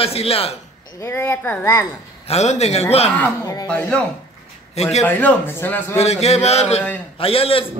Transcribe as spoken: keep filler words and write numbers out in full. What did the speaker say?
Vacilado. Yo voy a por Vamos. ¿A dónde? En el Guamo. Vamos, Pailón. ¿En qué? Pailón, esa es la zona. ¿Pero en qué barrio? Allá les...